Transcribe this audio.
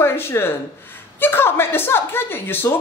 You can't make this up, can you? You saw